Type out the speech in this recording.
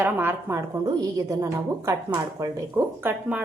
Mark ಮಾಡಿಕೊಂಡು ಈಗ ಇದನ್ನು ನಾವು ಕಟ್ ಮಾಡ್ಕೊಳ್ಬೇಕು. ಕಟ್.